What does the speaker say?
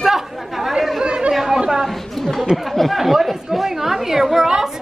What is going on here? We're all